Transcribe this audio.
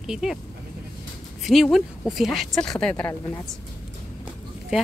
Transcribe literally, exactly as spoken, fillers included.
كيدير فنيون، وفيها حتى الخضيضره البنات. فيها.